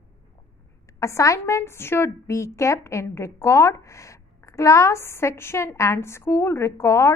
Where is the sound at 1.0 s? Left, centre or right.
Left.